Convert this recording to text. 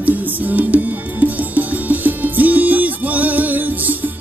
These words.